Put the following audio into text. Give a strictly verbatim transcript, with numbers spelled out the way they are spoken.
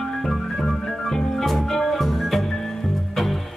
(no speech)